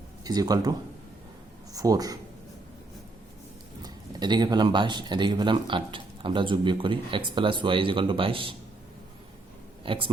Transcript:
Is equal to 4। এদিকে পেলাম 22, এদিকে পেলাম 8। আমরা যোগ বিয়োগ করি, x plus y is equal to 22, x।